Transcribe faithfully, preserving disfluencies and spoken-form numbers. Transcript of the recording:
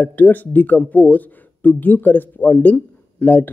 Nitrates decompose to give corresponding nitrite.